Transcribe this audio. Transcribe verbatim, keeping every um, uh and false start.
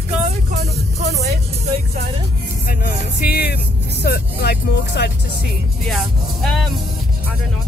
Go, can't, can't wait. So excited. I know. See you so like more excited to see. Yeah. Um, I don't know.